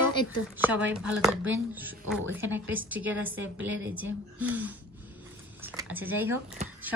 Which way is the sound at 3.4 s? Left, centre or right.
Right.